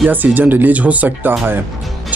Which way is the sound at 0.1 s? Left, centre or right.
Right.